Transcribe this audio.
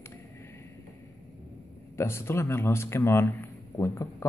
Tässä tulemme laskemaan, kuinka